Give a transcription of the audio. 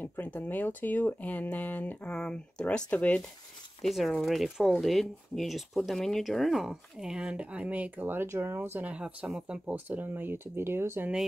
Print and mail to you. And then the rest of it, these are already folded. You just put them in your journal. And I make a lot of journals, and I have some of them posted on my YouTube videos, and they